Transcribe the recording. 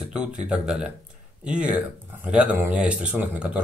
Институт и так далее. И рядом у меня есть рисунок, на котором